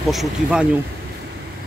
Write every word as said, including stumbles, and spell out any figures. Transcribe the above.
Poszukiwaniu.